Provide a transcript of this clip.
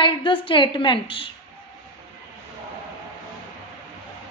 Write the statement.